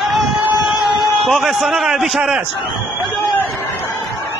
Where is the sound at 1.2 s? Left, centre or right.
Centre.